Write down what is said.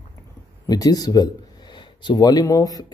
which is well. So volume of